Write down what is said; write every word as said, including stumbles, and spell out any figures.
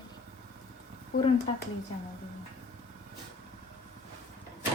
पुरण टाकले ह्याच्यामध्ये.